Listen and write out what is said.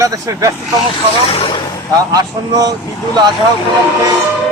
বাংলাদেশের ব্যস্ততম সড়ক। আসন্ন ঈদুল আজহা উপলক্ষে।